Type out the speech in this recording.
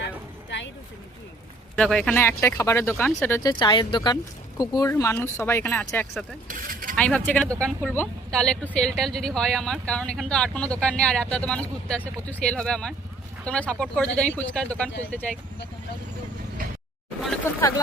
দেখো এখানে একটাই খাবারের দোকান, সেটা হচ্ছে চায়ের দোকান। কুকুর মানুষ সবাই এখানে আছে একসাথে। আমি ভাবছি এখানে দোকান খুলবো, তাহলে একটু সেল টেল যদি হয় আমার, কারণ এখানে তো আর কোনো দোকান নেই, আর এত এত মানুষ ঘুরতে আসে, প্রচুর সেল হবে আমার। তোমরা সাপোর্ট করো যদি আমি ফুচকার দোকান খুলতে চাই। অনেকক্ষণ থাকলাম।